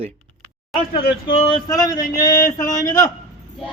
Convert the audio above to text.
राष्ट्र ध्वज को सलामी देंगे, सलामी दो.